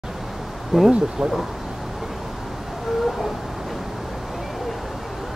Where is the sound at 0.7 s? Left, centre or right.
Centre.